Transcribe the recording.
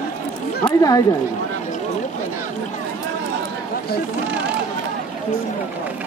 Hayda hayda hayda.